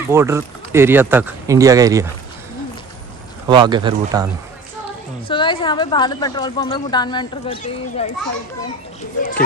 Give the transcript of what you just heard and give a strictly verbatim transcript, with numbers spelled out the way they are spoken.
Border area तक, India का area, वो आगे फिर भूटान। सो गाइस यहाँ पे भारत पेट्रोल पंप है, भूटान में एंटर करते ही राइट साइड पे।